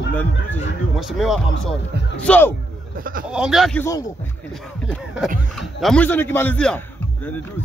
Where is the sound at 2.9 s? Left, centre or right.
Right.